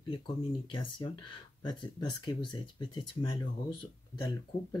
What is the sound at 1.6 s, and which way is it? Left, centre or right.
Speech, centre.